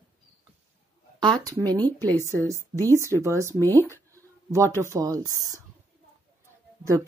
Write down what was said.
At many places, these rivers make waterfalls. The